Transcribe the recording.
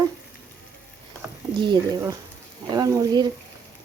দিয়ে দেব। এবার মুরগির।